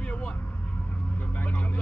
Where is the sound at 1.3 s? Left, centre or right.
Left.